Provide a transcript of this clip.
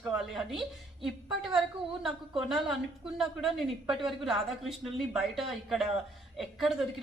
అని ఇప్పటి వరకు నాకు కొనాలనుకున్నా కూడా నేను ఇప్పటి వరకు రాధాకృష్ణుల్ని బయట ఇక్కడ ఎక్కడ దొరికినా.